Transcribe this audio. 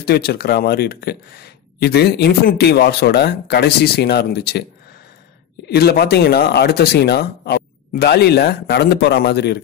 வச்சிருக்கிற மாதிரி இருக்கு. இது இன்ஃபினிட்டி வார்ஸோட கடைசி சீனாக இருந்துச்சு. இதில் பார்த்தீங்கன்னா அடுத்த சீனா வேலியில் நடந்து போகிற மாதிரி இருக்கு.